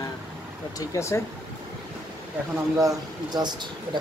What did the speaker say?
তো ঠিক আছে, এখন আমরা জাস্ট এটা।